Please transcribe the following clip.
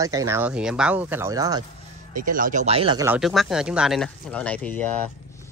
Tới cây nào thì em báo cái loại đó thôi. Thì cái loại chậu 7 là cái loại trước mắt chúng ta đây nè. Cái loại này thì.